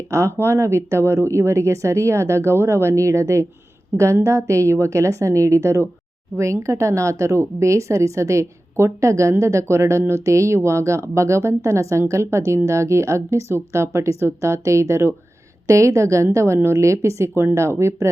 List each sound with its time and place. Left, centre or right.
0.1 s speech: right